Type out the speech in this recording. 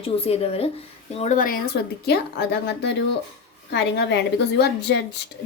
Choose ചെയ്തവർ, നിങ്ങളോട് പറയുന്നത് ശ്രദ്ധിക്കുക. അത് അങ്ങനത്തെ ഒരു കാര്യങ്ങൾ വേണ്ട, because you are judged.